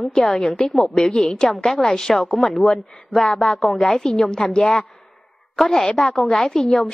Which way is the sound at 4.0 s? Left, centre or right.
Left.